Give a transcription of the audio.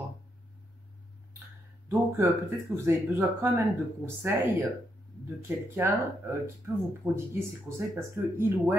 Donc, peut-être que vous avez besoin quand même de conseils de quelqu'un qui peut vous prodiguer ces conseils parce que il ou